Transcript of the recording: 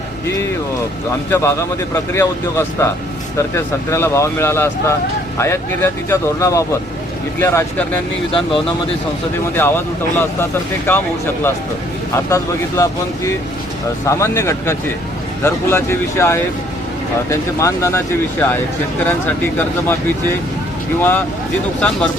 की आमच्या भागामध्ये प्रक्रिया उद्योग असता तर त्या संत्र्याला भाव मिळाला असता. आयात निर्यातीच्या धोरणाबाबत इथल्या राजकारण्यांनी विधानभवनामध्ये, संसदेमध्ये आवाज उठवला असता तर ते काम होऊ शकलं असतं. आताच बघितलं आपण की सामान्य घटकाचे घरकुलाचे विषय आहेत, त्यांचे मानधनाचे विषय आहेत, शेतकऱ्यांसाठी कर्जमाफीचे किंवा जी नुकसान भरपाई.